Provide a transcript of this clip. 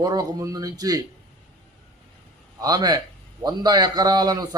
పూర్వకు ముందు నుంచి ఆమె 100 ఎకరాలను.